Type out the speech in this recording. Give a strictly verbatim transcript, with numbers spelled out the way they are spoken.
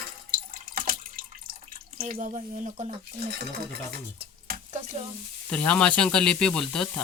ए बाबा, ह्यो नको नको नको. कसलं? तर ह्या माशांका लेपे बोलतात.